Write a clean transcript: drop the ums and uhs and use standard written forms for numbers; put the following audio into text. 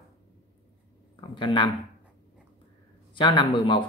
Cộng cho 5. 6 5 11.